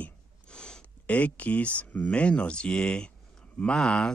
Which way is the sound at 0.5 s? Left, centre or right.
Centre.